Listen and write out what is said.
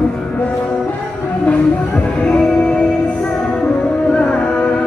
Semua.